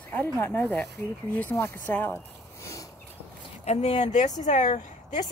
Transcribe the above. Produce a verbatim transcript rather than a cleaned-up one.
I did not know that. You can use them like a salad. And then this is our, this